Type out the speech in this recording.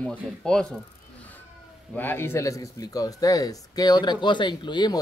El pozo, ¿va? Y se les explicó a ustedes. ¿Qué otra cosa incluimos?